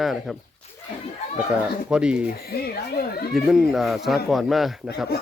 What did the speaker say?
นะครับ แล้วก็พอดี ยืมเงินสหกรณ์มานะครับ